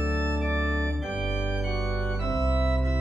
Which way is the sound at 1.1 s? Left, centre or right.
Right.